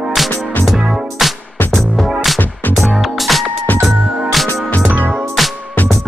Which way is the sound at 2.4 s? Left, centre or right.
Left.